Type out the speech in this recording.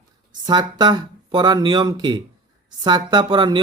সাক্তা পড়ার নিয়ম কি? সাক্তা পড়ার নিয়ম।